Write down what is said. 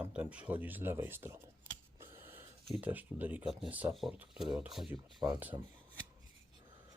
Tamten przychodzi z lewej strony. I też tu delikatny support, który odchodzi pod palcem.